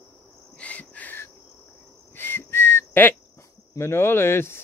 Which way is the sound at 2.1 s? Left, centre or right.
Left.